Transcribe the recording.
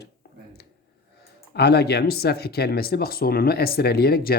Ala gelmiş sathi kelimesi bak sonunu esreleyerek.